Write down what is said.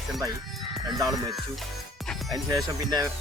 ആക്സിഡന്റായി, രണ്ടാൾ മരിച്ചു. അതിന് ശേഷം പിന്നെ